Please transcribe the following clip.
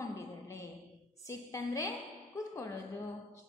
ಕೊಂಡಿದ್ದಾಳೆ. ಸಿಟ್ ಅಂದರೆ ಕೂತ್ಕೊಳ್ಳೋದು.